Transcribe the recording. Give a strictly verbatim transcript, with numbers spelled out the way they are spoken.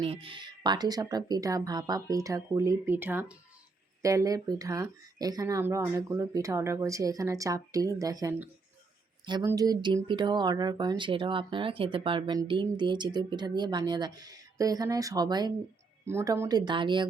নিয়ে। পাটিসাপটা পিঠা, ভাপা পিঠা, কুলি পিঠা, তেলের পিঠা। এখানে আমরা অনেকগুলো পিঠা অর্ডার করেছি। এখানে চাপটি দেখেন, এবং যদি ডিম পিঠাও অর্ডার করেন সেটাও আপনারা খেতে পারবেন। ডিম দিয়ে চিতই পিঠা দিয়ে বানিয়ে দেয়। তো এখানে সবাই মোটামুটি দাঁড়িয়ে।